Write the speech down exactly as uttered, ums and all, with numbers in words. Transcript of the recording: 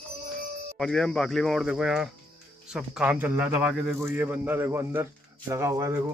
पहुँच गए हम बाकली में और देखो यहाँ सब काम चल रहा है दबा के। देखो ये बंदा देखो अंदर लगा हुआ है देखो।